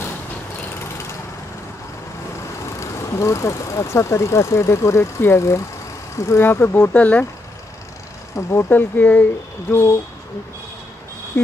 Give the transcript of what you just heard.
बहुत अच्छा तरीका से डेकोरेट किया गया है। जो यहाँ पे बोतल है, बोतल के जो।